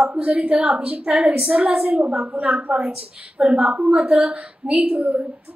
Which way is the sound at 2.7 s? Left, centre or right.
Right.